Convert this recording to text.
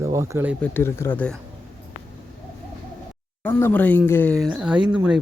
வாக்குகளை பெற்றிருக்கிறது. கடந்த முறை இங்கே 5 முறை.